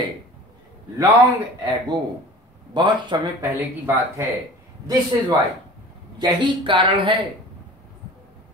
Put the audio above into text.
Long ago, बहुत समय पहले की बात है। This is why, यही कारण है।